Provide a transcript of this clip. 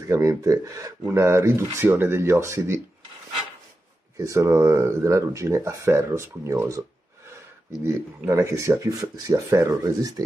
Praticamente una riduzione degli ossidi che sono della ruggine a ferro spugnoso, quindi non è che sia ferro resistente.